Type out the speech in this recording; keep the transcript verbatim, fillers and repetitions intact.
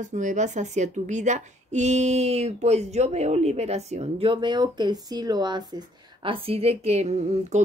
Nuevas hacia tu vida y pues yo veo liberación, yo veo que sí lo haces, así de que con